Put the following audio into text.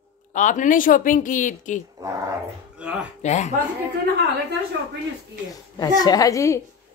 आपने नहीं शॉपिंग की ईद की? बस कितने नहा लेते, शॉपिंग इसकी है। अच्छा जी।